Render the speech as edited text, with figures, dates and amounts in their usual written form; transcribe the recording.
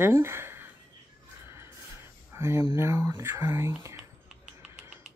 I am now trying.